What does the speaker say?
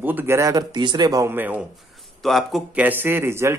बुध ग्रह अगर तीसरे भाव में हो तो आपको कैसे रिजल्ट।